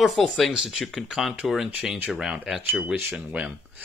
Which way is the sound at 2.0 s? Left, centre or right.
Centre.